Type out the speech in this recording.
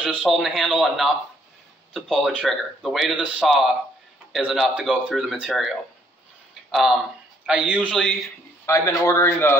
Just holding the handle enough to pull the trigger. The weight of the saw is enough to go through the material. I've been ordering the